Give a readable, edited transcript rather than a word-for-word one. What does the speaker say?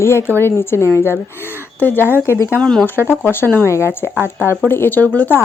একেবারে নিচে নেমে যাবে। তো যাই হোক, এদিকে আমার মশলাটা কষানো হয়ে গেছে। আর তারপরে এঁচোড়গুলো তো।